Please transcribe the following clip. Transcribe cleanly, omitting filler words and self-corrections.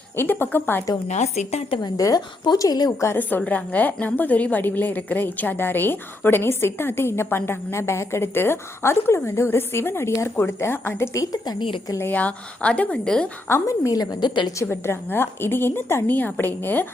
இந்த பக்கம் பார்த்தோம்னா சித்தார்த்த வந்து பூஜையில உட்கார சொல்றாங்க. நம்பதுரி வடிவில் இருக்கிற இச்சாதாரி. உடனே சித்தார்த்து என்ன பண்றாங்கன்னா பேக் எடுத்து அதுக்குள்ள வந்து ஒரு சிவன் அடியார் கொடுத்த அந்த தீர்த்த தண்ணி இருக்கு இல்லையா, அதை வந்து அம்மன் மேல வந்து தெளிச்சு விடுறாங்க. இது என்ன தண்ணி அப்படின்னு.